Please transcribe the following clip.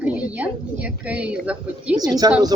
Клієнт, який захотів, він Спеціально. сам.